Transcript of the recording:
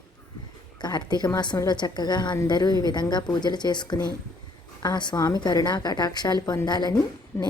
కార్తీక మాసంలో చక్కగా అందరూ ఈ విధంగా పూజలు చేసుకుని ఆ స్వామి కరుణా కటాక్షాలు పొందాలని.